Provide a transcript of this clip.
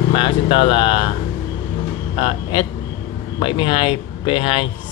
Mã center là S72P2.